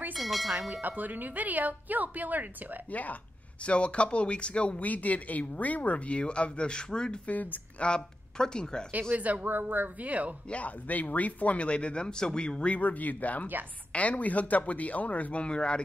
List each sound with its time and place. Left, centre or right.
0.1 s tubular bells: centre
0.8 s a woman's voice: right
2.9 s speech: left; by 7.2 s centre
7.2 s speech: left
7.9 s speech: centre
9.1 s a woman's voice: right
10.5 s speech: left